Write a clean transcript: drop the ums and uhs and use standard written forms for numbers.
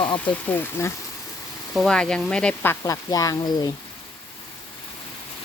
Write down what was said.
เอาไปปลูกนะ เพราะว่ายังไม่ได้ปักหลักยางเลย